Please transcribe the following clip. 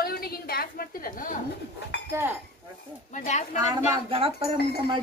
ಹಿಂಗ್ dance ಮಾಡ್ತೀರೇನು? Dance. ಗಣಪರ.